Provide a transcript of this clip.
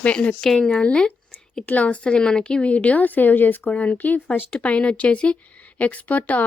నొక్కేయంగానే ఇట్లా వస్తుంది మనకి వీడియో సేవ్ చేసుకోవడానికి. ఫస్ట్ పైన వచ్చేసి ఎక్స్పోర్ట్.